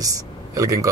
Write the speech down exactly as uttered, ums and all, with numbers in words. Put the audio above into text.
El que encontré.